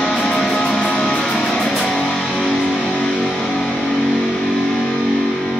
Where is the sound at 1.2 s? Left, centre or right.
Centre.